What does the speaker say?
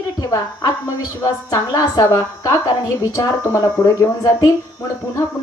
ठेवा, आत्मविश्वास चांगला असावा. का? कारण हे विचार तुम्हाला पुढे घेऊन जातील. म्हणून पुन्हा पुन्हा.